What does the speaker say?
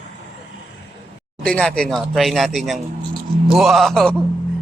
Ito natin, oh. Try natin yung... Wow!